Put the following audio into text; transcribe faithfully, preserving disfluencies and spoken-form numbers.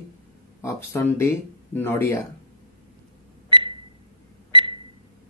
Option D ନଡ଼ିଆ।